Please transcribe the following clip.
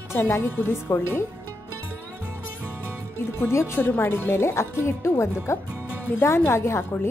ಚೆನ್ನಾಗಿ ಕುದಿಸ್ಕೊಳ್ಳಿ. ಇದು ಕುದಿಯೋಕ್ಕೆ ಶುರು ಮಾಡಿದ ಮೇಲೆ ಅಕ್ಕಿ ಹಿಟ್ಟು 1 ಕಪ್ ನಿಧಾನವಾಗಿ ಹಾಕೊಳ್ಳಿ.